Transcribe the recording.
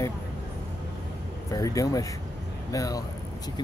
Very doomish. Now, if you can